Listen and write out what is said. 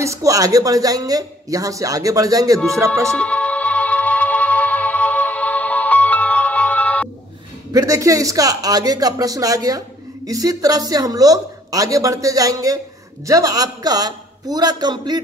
इसको आगे बढ़ जाएंगे, यहां से आगे बढ़ जाएंगे, दूसरा प्रश्न। फिर देखिए इसका आगे का प्रश्न आ गया। इसी तरह से हम लोग आगे बढ़ते जाएंगे। जब आपका पूरा कंप्लीट।